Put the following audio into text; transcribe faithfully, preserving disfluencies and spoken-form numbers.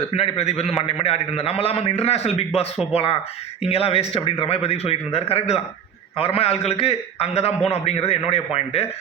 பின்னாடி பிரதீப் வந்து மண்டை மண்டை ஆடிட்டு இருந்தார். நம்மளாம் வந்து இன்டர்நேஷனல் பிக் பாஸ் போகலாம், இங்கெல்லாம் வேஸ்ட் அப்படின்ற மாதிரி பிரதீப் சொல்லிட்டு இருந்தார். கரெக்டு தான். அவர் மாதிரி ஆட்களுக்கு அங்கே தான் போகணும் அப்படிங்கிறது என்னுடைய பாயிண்ட்டு.